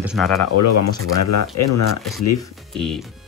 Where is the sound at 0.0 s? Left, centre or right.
Centre.